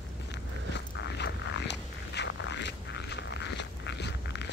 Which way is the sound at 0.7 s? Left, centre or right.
Left.